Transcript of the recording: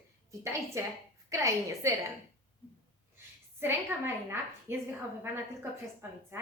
Witajcie w krainie syren! Syrenka Marina jest wychowywana tylko przez ojca.